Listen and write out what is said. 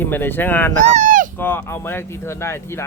ไม่ได้ใช้งานนะครับ ก็เอามาแลกตีเทิร์นได้ที่ร้าน